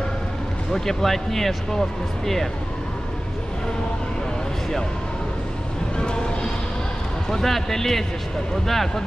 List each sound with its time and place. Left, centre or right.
0.7 s speech: centre
5.9 s speech: left